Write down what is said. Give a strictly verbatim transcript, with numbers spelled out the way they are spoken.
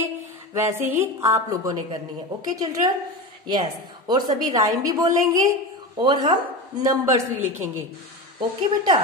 वैसे ही आप लोगों ने करनी है। Okay children? Yes. और सभी राइम भी बोलेंगे और हम नंबर्स भी लिखेंगे। ओके बेटा?